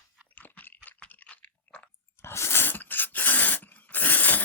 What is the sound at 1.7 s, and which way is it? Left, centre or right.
Chewing, left.